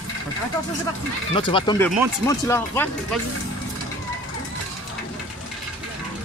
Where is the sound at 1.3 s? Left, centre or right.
Centre.